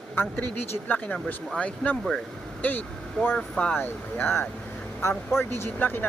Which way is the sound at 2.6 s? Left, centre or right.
Left.